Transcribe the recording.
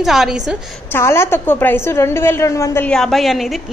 సారీస్ చాలా తక్కువ ప్రైస్, 2250 అనేది.